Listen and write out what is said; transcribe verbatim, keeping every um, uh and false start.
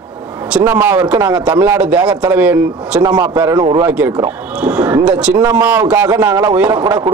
சின்னம்மாவிற்கு நாங்கள் தமிழ்நாடு தேகத்தலைவி சின்னம்மா பேரன்னு உருவாக்கி இருக்கிறோம். இந்த சின்னம்மாவுக்காக நாங்களாம் உயரக்கூட.